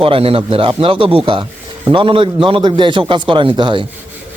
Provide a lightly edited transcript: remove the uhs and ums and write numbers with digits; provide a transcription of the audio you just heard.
করায় নেন আপনারা। আপনারাও তো বোকা, ননদের দিয়ে এসব কাজ করায় নিতে হয়।